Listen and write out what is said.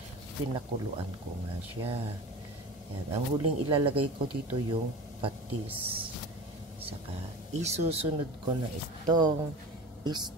Pinakuluan ko nga siya. Yan. Ang huling ilalagay ko dito yung patis. Saka isusunod ko na itong